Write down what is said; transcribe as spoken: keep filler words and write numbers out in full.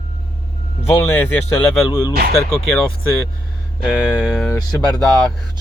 Wolne jest jeszcze lewe lusterko kierowcy, yy, szyberdach.